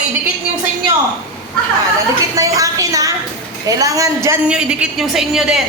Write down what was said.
Idikit niyo sa inyo. Ah, nadikit na yung akin ha. Kailangan dyan nyo idikit yung sa inyo din.